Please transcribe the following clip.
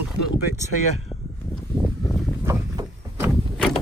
Little bits here.